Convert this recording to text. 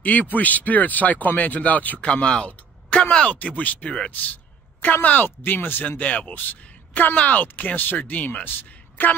Evil spirits, I command you now to come out. Come out, evil spirits. Come out, demons and devils. Come out, cancer demons. Come